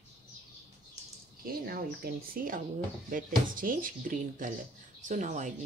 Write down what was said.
Okay, now you can see our batter is changed green color. So now I